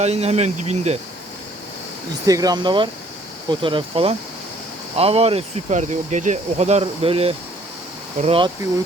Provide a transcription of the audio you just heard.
Şelalenin hemen dibinde. Instagram'da var fotoğraf falan. Aa var ya, süperdi. O gece o kadar böyle rahat bir uyku.